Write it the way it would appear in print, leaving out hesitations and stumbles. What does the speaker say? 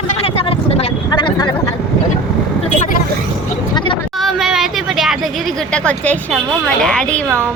మేమైతే ఇప్పుడు యాదగిరి గుట్టకు వచ్చేసాము. మా డాడీ, మా